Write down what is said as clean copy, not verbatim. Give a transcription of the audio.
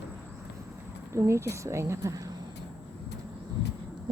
ตรงนี้จะสวยนะคะ